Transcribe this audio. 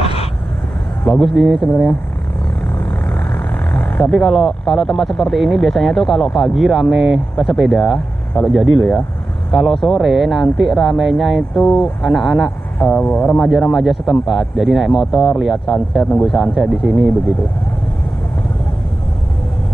Bagus di sini sebenarnya. Tapi kalau tempat seperti ini biasanya tuh kalau pagi rame pesepeda, kalau jadi loh ya. Kalau sore nanti ramenya itu anak-anak, remaja-remaja setempat. Jadi naik motor, lihat sunset, nunggu sunset di sini begitu.